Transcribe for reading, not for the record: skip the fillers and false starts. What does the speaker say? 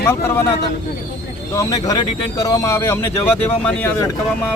કરવાના હતા તો અમને ઘરે ડિટેન કરવામાં આવે, અમને જવા દેવામાં નહીં આવે, અટકાવવામાં આવે.